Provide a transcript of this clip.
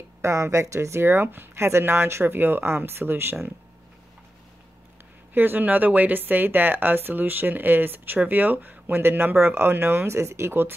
vector 0 has a nontrivial solution. Here's another way to say that a solution is trivial when the number of unknowns is equal to